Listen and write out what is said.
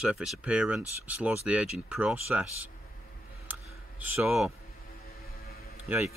Surface appearance, slows the aging process. So yeah, you